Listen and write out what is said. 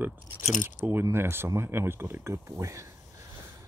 Tennis ball in there somewhere. Oh, he's got it. Good boy.